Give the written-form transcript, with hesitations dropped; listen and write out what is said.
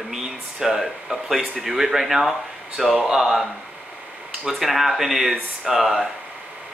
Means to a place to do it right now. So what's gonna happen is